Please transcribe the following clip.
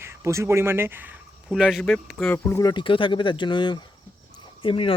প্রচুর পরিমাণে ফুল আসবে, ফুলগুলো টিকেও থাকবে। তার জন্য এমনি।